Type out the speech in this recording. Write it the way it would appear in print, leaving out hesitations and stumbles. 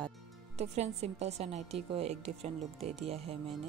तो friends, simple सा nightie को एक डिफरेंट लुक दे दिया है मैंने।